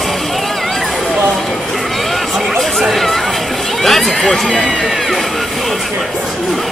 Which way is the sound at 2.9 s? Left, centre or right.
Centre.